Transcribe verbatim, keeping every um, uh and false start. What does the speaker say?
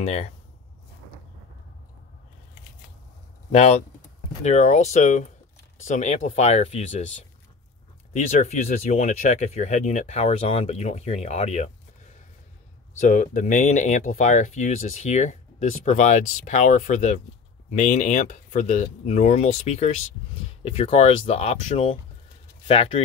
There. Now, there are also some amplifier fuses. These are fuses you'll want to check if your head unit powers on, but you don't hear any audio. So the main amplifier fuse is here. This provides power for the main amp for the normal speakers. If your car is the optional factory